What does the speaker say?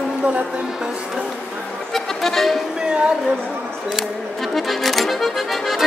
La tempestad me arrebate.